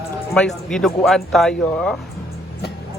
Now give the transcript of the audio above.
May dinuguan tayo.